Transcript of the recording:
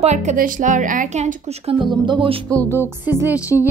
Arkadaşlar, Erkenci Kuş kanalımda hoş bulduk. Sizler için